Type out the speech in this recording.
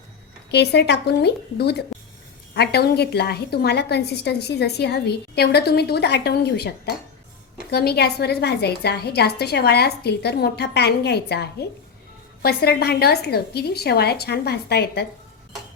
केसर टाकून मी दूध आटवून घेतलं आहे. तुम्हाला कन्सिस्टन्सी जशी हवी तेवढं तुम्ही दूध आटवून घेऊ शकता. कमी गॅसवरच भाजायचं आहे. जास्त शेवाळ्या असतील तर मोठा पॅन घ्यायचा आहे. पसरट भांडं असलं की शेवाळ्या छान भाजता येतात.